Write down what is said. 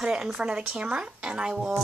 Put it in front of the camera and I will.